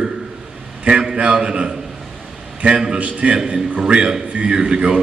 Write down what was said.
Camped out in a canvas tent in Korea a few years ago.